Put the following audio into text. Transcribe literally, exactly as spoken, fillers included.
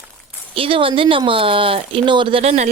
இது வந்து நம்ம இன்னும் ஒரு தடவை நல்லா.